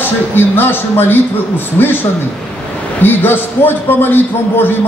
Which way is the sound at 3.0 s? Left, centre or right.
Left.